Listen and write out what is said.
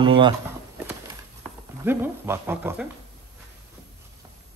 Burnuna. Ne bu? Bak bak bak. Hakikaten.